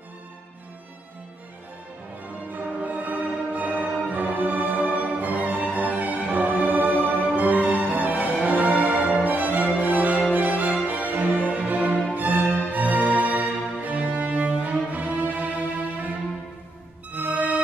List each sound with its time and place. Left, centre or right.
2.5 s music: right
17.1 s music: right